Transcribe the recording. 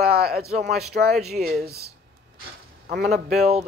So my strategy is, I'm gonna build